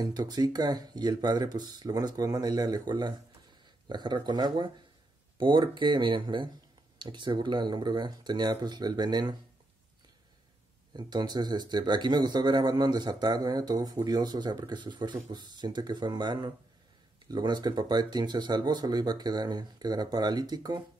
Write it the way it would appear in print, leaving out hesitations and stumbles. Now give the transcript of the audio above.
Intoxica y el padre, pues lo bueno es que Batman ahí le alejó la jarra con agua, porque miren, ven, aquí se burla el hombre, vean, tenía pues el veneno. Entonces, aquí me gustó ver a Batman desatado, todo furioso, o sea, porque su esfuerzo pues siente que fue en vano. Lo bueno es que el papá de Tim se salvó, solo iba a quedar, miren, quedará paralítico.